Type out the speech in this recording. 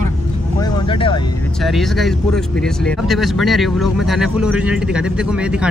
कोई कौन चढ़े भाई बेचारी इसका इस पूरा एक्सपीरियंस ले। अब तो बस बने रहो व्लॉग में, थाने फुल ओरिजिनलिटी दिखा दे। देखो मैं दिखा।